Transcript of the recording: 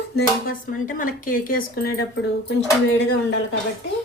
దేనికోసం అంటే మనకి కేక్ వేసుకునేటప్పుడు కొంచెం వేడిగా ఉండాలి కాబట్టి.